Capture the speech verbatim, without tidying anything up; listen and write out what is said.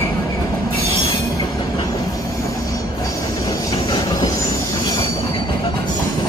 (no speech)